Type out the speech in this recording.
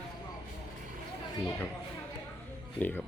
นี่ครับ นี่ครับ